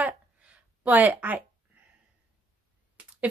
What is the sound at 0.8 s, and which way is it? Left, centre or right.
Speech, right.